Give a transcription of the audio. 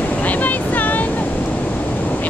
Bye-bye, sun.